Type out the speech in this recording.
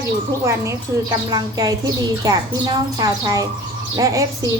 อยู่ทุกวันนี้คือกำลังใจที่ดีจากพี่น้องชาวไทยและ FC.